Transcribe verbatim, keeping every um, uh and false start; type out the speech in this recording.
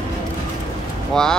Wow.